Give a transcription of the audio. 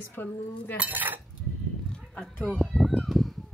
Ispod luga. A to.